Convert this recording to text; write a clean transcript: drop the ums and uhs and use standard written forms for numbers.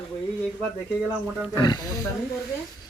এই একবার দেখে গেলাম, মোটামুটি আর সমস্যা নেই।